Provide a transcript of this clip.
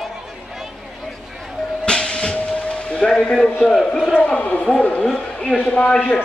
We zijn inmiddels vertrokken voor hun eerste marge.